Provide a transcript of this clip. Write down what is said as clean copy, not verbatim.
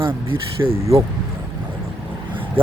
Bir şey yok mu ya Tayland'da?